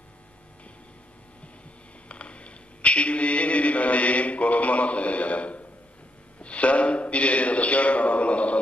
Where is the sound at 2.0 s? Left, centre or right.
Left.